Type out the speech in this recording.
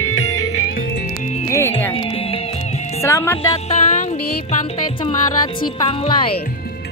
Nih dia. Selamat datang di Pantai Cemara Cipanglay.